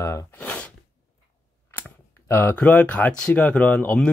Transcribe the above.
그러할 가치가 그러한 없는.